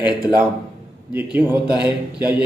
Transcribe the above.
एहतलाम ये क्यों होता है? क्या ये